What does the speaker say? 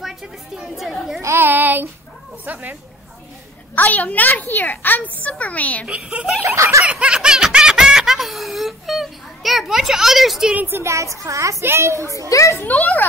Bunch of the students are here. Hey. What's up, man? I am not here. I'm Superman. There are a bunch of other students in Dad's class, as you can see. There's Nora.